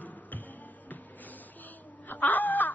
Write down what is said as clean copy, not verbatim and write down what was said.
อ้า